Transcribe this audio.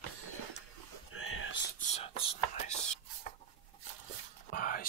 Yes, that's nice. I